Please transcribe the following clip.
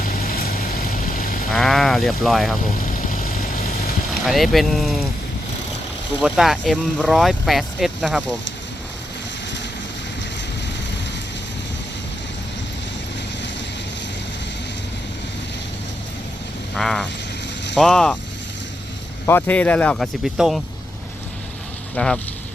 เรียบร้อยครับผม อันนี้เป็น คูโบต้า M108S นะครับผม พอเทแล้วก็สิไปตรง นะครับ